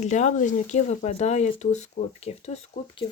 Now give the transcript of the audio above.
Для близнюків випадає туз кубків. Туз кубків.